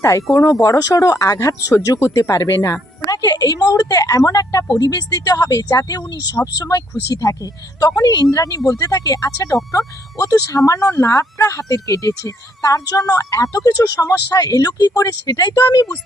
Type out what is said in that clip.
তাই কোনো বড়সড় আঘাত সহ্য করতে পারবে না। ওনাকে এই মুহূর্তে এমন একটা পরিবেশ দিতে হবে যাতে উনি সবসময় খুশি থাকে। তখনই ইন্দ্রাণী বলতে থাকে, আচ্ছা ডক্টর, ও তো সামান্য নার্ভটা হাতের কেটেছে, তার জন্য এত কিছু সমস্যা এলো কি করে সেটাই তো আমি বুঝতে